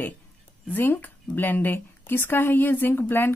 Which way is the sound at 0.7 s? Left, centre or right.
Left.